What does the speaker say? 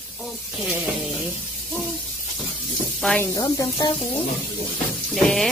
오케이. 와인도 한 병 따고. 네.